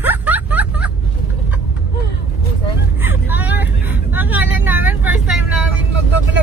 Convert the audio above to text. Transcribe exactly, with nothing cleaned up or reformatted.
Ah, akala namin first time namin magbablog.